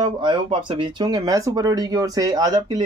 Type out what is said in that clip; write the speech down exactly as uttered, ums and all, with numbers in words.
I hope आप सभी अच्छे होंगे। मैं सुपर ओडी की ओर से आज आपके लिए।